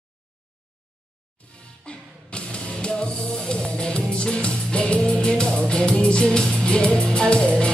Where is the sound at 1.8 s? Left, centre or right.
Left.